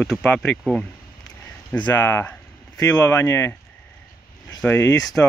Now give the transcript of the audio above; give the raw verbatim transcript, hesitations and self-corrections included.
Ljutu papriku za filovanje, što je isto.